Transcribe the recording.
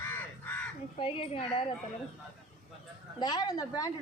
నీకు పైకి ఎక్కిన డైర్ వస్తారు. డైర్ ఉందా ప్యాంట్?